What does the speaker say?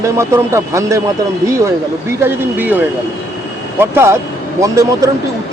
মাতরমটা বন্দে মাতরম V হয়ে গেল, beta যেদিন ভি হয়ে গেল, অর্থাৎ বন্দে মাতরমটি।